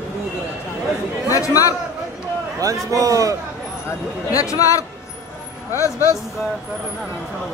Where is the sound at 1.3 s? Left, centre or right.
Left.